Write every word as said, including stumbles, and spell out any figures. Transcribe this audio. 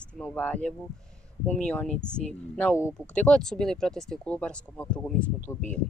U Valjevu, u Mionici, Mm. na Ubu, gde god su bili protesti u Kolubarskom okrugu, mi smo tu bili.